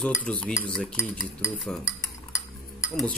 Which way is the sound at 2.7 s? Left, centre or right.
Centre.